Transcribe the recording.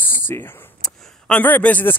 See. I'm very busy this.